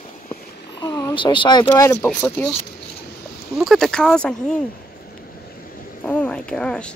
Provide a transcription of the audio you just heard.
Oh, I'm so sorry, bro. I had to boat flip you. Look at the colors on him. Oh my gosh.